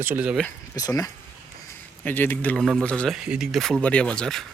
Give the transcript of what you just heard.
চলে যাবে পেছনে। এই যে এদিক দিয়ে লন্ডন বাজার যায়, এই দিক দিয়ে ফুলবাড়িয়া বাজার।